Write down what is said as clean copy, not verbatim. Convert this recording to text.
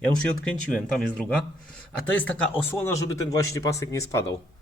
Ja już je odkręciłem, tam jest druga. A to jest taka osłona, żeby ten właśnie pasek nie spadał.